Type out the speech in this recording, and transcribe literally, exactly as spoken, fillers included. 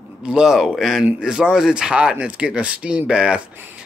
low. And as long as it's hot and it's getting a steam bath,